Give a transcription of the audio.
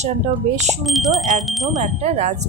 বেশ সুন্দর, একদম একটা রাজ।